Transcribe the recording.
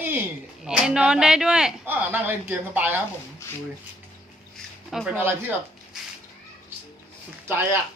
นี่ เอนนอนได้ด้วย นั่งเล่นเกมสบายครับผมดูดิ โอ้โห มันเป็นอะไรที่แบบสุดใจอ่ะ